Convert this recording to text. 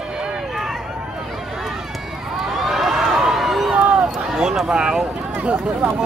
Muốn là vào.